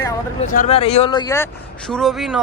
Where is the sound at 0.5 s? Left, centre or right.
Left.